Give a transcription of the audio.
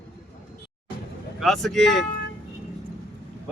ಖಾಸಗಿ.